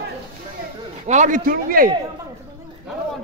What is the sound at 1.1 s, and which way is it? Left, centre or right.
Speech, right.